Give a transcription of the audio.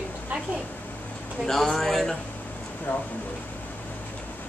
I can't make this 9. work. Here, I'll come look.